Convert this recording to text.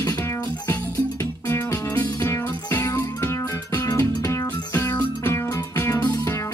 (no speech)